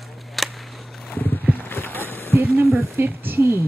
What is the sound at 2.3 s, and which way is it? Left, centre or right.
Speech, right.